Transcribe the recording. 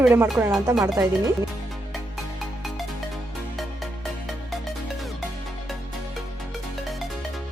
Video ಮಾಡ್ಕೊಳ್ಳೋಣ ಅಂತ ಮಾಡ್ತಾ ಇದ್ದೀನಿ.